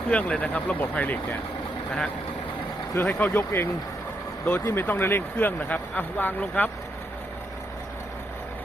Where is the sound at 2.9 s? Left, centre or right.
Left.